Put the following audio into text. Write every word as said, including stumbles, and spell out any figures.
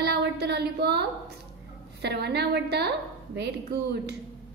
आवडतं लॉलीपॉप? सर्वांना आवडतं? Very good.